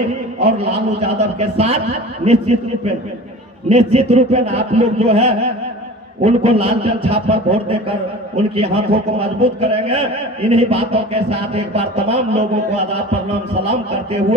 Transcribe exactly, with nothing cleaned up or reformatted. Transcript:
और लालू यादव के साथ निश्चित रूप में निश्चित रूप में आप लोग जो है उनको लालटेन छाप पर वोट देकर उनके हाथों को मजबूत करेंगे। इन्हीं बातों के साथ एक बार तमाम लोगों को आदाब, प्रणाम, सलाम करते हुए।